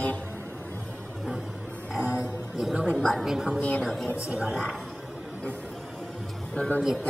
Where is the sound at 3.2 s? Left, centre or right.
Centre.